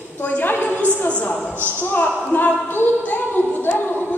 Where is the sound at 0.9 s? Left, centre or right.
Left.